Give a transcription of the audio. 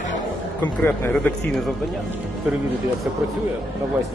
Конкретне редакційне завдання — перевірити, як це працює на власній.